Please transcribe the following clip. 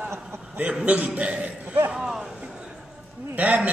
They're really bad. Badminton.